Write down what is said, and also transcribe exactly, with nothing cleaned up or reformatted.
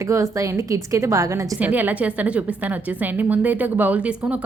వస్తాయండి. కిడ్స్కి అయితే బాగా నచ్చుతుంది. ఎలా చేస్తానో చూపిస్తాను, వచ్చేసేయండి. ముందైతే ఒక బౌల్ తీసుకొని ఒక